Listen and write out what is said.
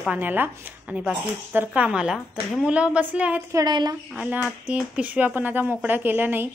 पाण्याला आणि बाकी इतर कामाला. तर हे मुलं बसले आहेत खेळायला आणि ती पिशव्या पण आता मोकळ्या केल्या नाही.